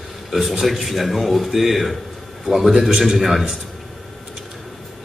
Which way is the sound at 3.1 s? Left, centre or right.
Centre.